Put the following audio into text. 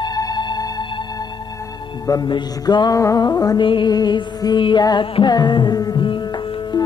به مژگان سیه کردی.